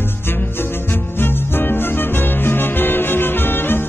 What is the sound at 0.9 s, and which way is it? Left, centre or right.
Music, left.